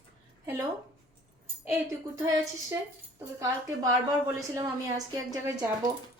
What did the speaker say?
Hello, এই তুই কোথায় আছিস রে? তোকে কালকে বারবার বলেছিলাম আমি আজকে এক জায়গায় যাব।